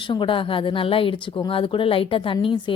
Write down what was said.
கூட ஆகாது. நல்லா இடிச்சுக்கோங்க. அது கூட லைட்டாக தண்ணியும்.